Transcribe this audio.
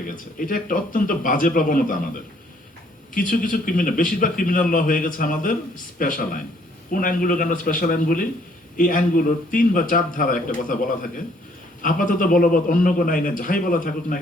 গেছে। এটা একটা অত্যন্ত বাজে প্রবণতা আমাদের। কিছু কিছু ক্রিমিনাল, বেশিরভাগ ক্রিমিনাল ল হয়ে গেছে আমাদের স্পেশাল আইন। কোন আইনগুলোকে আমরা স্পেশাল আইন বলি? এই আইনগুলোর 3 বা 4 ধারা একটা কথা বলা থাকে, আপাতত বলবৎ অন্য কোনো আইনে যাই বলা থাকুক না।